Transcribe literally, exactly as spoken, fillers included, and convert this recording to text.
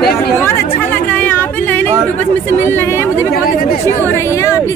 बहुत अच्छा लग रहा है यहाँ पे नए नए यूट्यूबर्स मुझसे मिल रहे हैं, मुझे भी बहुत खुशी हो रही है। और।